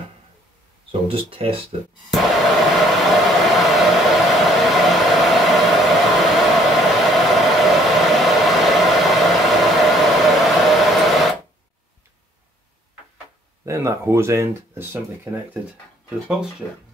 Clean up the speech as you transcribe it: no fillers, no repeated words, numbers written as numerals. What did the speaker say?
So I'll just test it. Then that hose end is simply connected to the Pulsejet.